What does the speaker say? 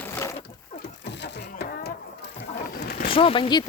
Що, бандити?